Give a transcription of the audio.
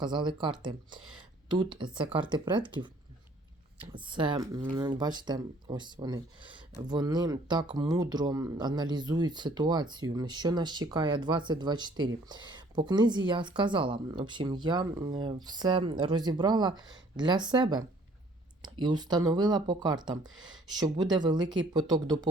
Сказали карти. Тут це карти предків. Це, бачите, ось вони. Вони так мудро аналізують ситуацію, що нас чекає 2024. По книзі я сказала, в общем, я все розібрала для себе і установила по картам, що буде великий поток допомоги.